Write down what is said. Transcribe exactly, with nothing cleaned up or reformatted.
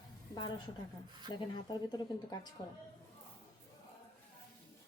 বারোশো টাকা। দেখেন হাতার ভিতরে কিন্তু কাজ করা।